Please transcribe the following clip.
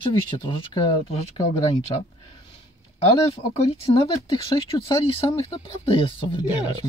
Rzeczywiście troszeczkę ogranicza. Ale w okolicy nawet tych 6 cali samych naprawdę jest co wybierać.